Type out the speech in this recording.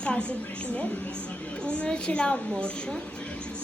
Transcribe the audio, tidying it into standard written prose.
Takipçimi. Onlara selam olsun.